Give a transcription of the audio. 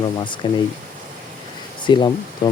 মাঝখানেই ছিলাম। তো।